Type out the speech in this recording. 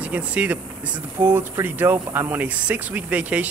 As you can see, this is the pool. It's pretty dope. I'm on a 6-week vacation.